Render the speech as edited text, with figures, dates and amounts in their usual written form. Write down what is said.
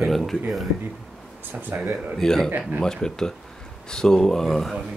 Okay already, subsided already. Yeah, much better. So.